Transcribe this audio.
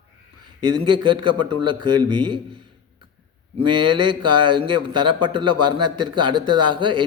இங்கே கேட்கப்பட்டுள்ள கேள்வி, மேலே இங்கே தரப்பட்டுள்ள வர்ணத்திற்கு அடுத்ததாக.